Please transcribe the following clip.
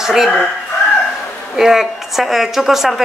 Ribu. Ya, cukup sampai.